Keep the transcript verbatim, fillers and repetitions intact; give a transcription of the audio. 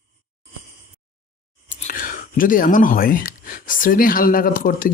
যদি এমন হয় শ্রেণী হালনাগাদ করতে।